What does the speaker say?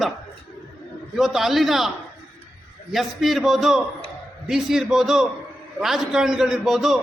ಇವತ್ತು ಅಲ್ಲಿನ SP ಇರ್ಬೋದು, DC ಇರ್ಬೋದು, ರಾಜಕಾರಣಿಗಳಿರ್ಬೋದು.